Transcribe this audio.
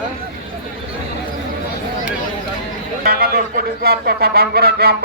একাদশ sporting club তথা বাঙ্গরা গ্রাম।